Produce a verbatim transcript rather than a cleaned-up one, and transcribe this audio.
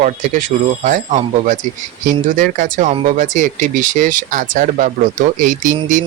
পর থেকে শুরু হয় অম্বুবাচী। হিন্দুদের কাছে অম্বুবাচী একটি বিশেষ আচার বা ব্রত। এই তিন দিন।